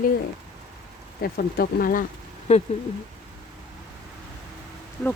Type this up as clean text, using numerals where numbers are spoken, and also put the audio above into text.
รื่อยๆ แต่ฝนตกมาละ ลูก